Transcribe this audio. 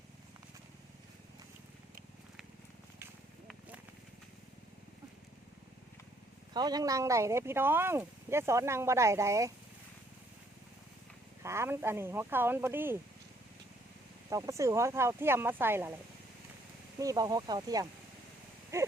เขายังนั่งได้เด้พี่น้องยายสอนนั่งบ่ได้ได ขามันอันนี้หัวเข่ามันบ่ดี ต้องไปซื้อหัวเข่าเทียมมาใส่ล่ะเลย มีบ่หัวเข่าเทียม